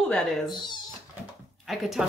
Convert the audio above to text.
That is. I could tell.